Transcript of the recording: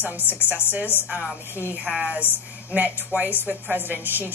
Some successes. He has met twice with President Xi.